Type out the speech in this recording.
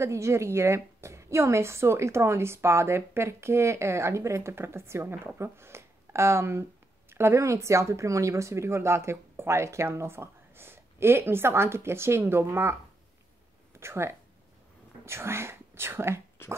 Da digerire. Io ho messo Il Trono di Spade perché a libera interpretazione proprio. L'avevo iniziato il primo libro, se vi ricordate, qualche anno fa. E mi stava anche piacendo, ma cioè.